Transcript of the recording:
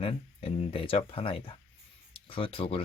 N 대접 하나이다. 그 두 그릇.